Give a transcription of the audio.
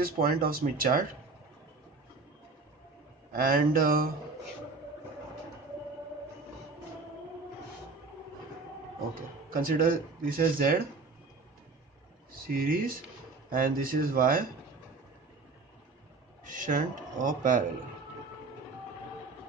Point of Smith chart, and okay, consider this as Z series and this is Y shunt or parallel.